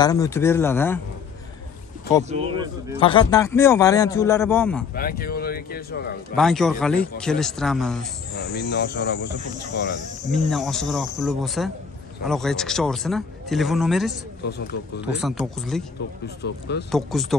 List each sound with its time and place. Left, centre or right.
0.0 s speech: centre
2.2 s speech: centre
3.0 s a man's voice: centre
4.9 s speech: left
6.3 s speech: centre
8.4 s speech: left
10.3 s speech: centre
16.4 s speech: left
16.9 s speech: centre